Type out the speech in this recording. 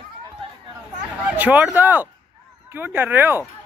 छोड़ दो, क्यों डर रहे हो?